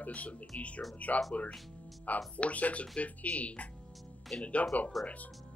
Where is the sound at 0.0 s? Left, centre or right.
Left.